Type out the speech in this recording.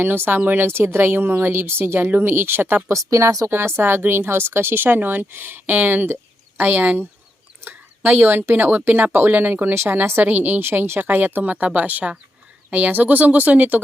Nung summer, nagsidra yung mga leaves niya dyan. Lumiit siya. Tapos, pinasok ko sa greenhouse kasi siya noon. And, ayan. Ngayon, pinapaulanan ko na siya. Nasa rain and shine siya, kaya tumataba siya. Ayan. So, gustong-gusto nito.